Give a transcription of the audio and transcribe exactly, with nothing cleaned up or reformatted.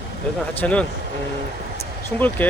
외관 자체는 음, 숭불게.